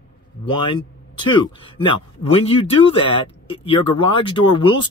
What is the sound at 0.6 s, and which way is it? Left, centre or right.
Speech, centre.